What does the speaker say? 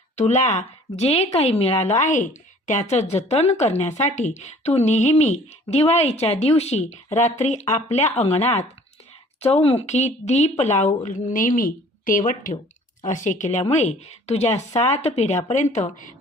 तुला जे काही मिळालं आहे त्याचं जतन करण्यासाठी तू नेहमी दिवाळीच्या दिवशी रात्री आपल्या अंगणात चौमुखी दीप लावून नेहमी तेवत ठेव. असे केल्यामुळे तुझ्या 7 पिढ्यापर्यंत.